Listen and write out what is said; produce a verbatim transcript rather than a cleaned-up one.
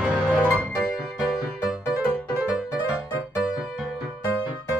(no speech)